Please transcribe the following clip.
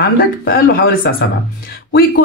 عندك؟ فقال له حوالي الساعة 7. We.